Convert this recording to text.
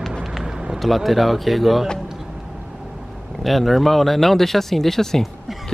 Outro lateral aqui é igual. É normal, né? Não, deixa assim, deixa assim.